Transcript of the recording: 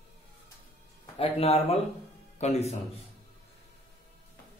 At normal conditions.